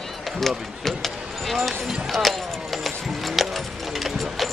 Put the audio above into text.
Robinson. Oh, it's lovely.